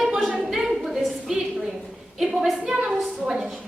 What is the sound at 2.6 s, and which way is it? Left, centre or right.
Speech, centre.